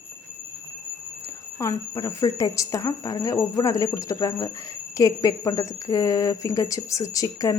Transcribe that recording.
On பண்ண full touch தான். பாருங்கள், ஒவ்வொன்றும் அதிலே கொடுத்துட்டுருக்குறாங்க. கேக் பேக் பண்ணுறதுக்கு, finger chips, chicken.